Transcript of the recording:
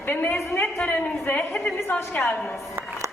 Ve mezuniyet törenimize hepimiz hoş geldiniz.